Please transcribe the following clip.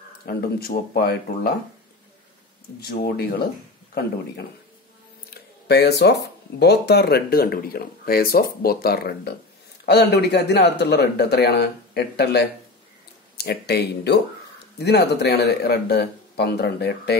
രണ്ടും ചുവപ്പായിട്ടുള്ള ജോഡികൾ കണ്ടുപിടിക്കണം. Pairs of both are red കണ്ടുപിടിക്കണം. Pairs of both are red അത് കണ്ടുപിടിക്കാൻ ഇതിനകത്തുള്ള റെഡ് എത്രയാണ്? 8 അല്ലേ? 8 ഇൻറ്റു ഇതിനകത്ത് എത്രയാണ് റെഡ്? 12. 8.